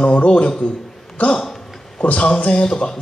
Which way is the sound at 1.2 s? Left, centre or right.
Left.